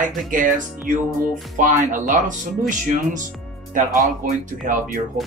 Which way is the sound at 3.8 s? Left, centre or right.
Right.